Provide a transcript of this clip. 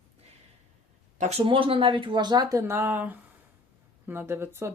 Так що можна навіть вважати на 900.